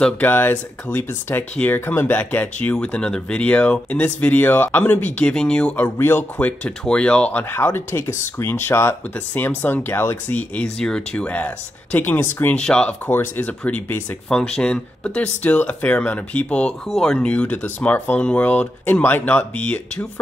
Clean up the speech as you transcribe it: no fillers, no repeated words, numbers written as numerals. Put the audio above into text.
What's up guys, Khalipas Tech here, coming back at you with another video. In this video, I'm going to be giving you a real quick tutorial on how to take a screenshot with the Samsung Galaxy A02s. Taking a screenshot, of course, is a pretty basic function, but there's still a fair amount of people who are new to the smartphone world and might not be too